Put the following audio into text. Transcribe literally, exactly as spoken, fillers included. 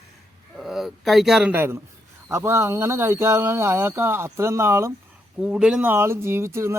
ഏഹ് കഴിക്കാറുണ്ടായിരുന്നു. അപ്പോൾ അങ്ങനെ കഴിക്കാറ് അയാൾക്ക് അത്രയും നാളും കൂടുതലും നാളും ജീവിച്ചിരുന്ന.